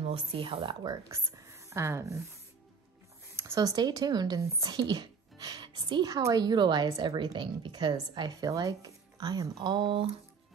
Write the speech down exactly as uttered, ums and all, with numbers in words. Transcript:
We'll see how that works. Um, so stay tuned and see, see how I utilize everything, because I feel like I am all